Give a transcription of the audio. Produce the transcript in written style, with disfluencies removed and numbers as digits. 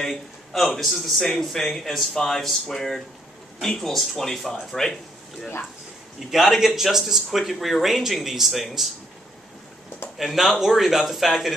Oh, this is the same thing as 5 squared equals 25, right? Yeah. You got to get just as quick at rearranging these things and not worry about the fact that